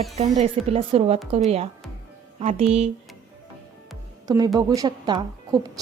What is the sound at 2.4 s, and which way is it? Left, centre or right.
Speech, right.